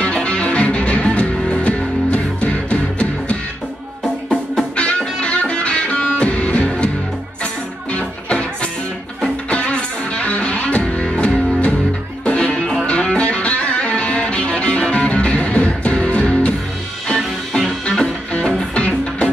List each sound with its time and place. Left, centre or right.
0.0 s music: left
4.7 s music: left
7.9 s music: left
9.5 s music: left